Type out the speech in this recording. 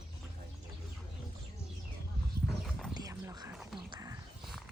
เตรียมแล้วค่ะพี่น้องค่ะ